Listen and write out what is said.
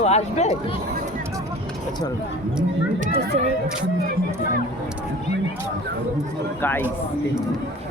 আসবে। চল গাইস।